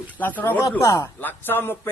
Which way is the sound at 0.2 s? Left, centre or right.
Left.